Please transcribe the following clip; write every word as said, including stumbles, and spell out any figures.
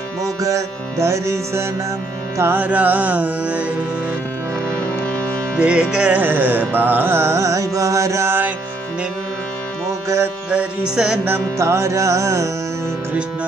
முக தரிசனம் தாராய். வேகமாய் வாராய் நின் முக தரிசனம் தாராய் கிருஷ்ணா.